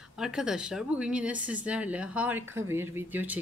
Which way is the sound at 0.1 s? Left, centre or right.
Centre.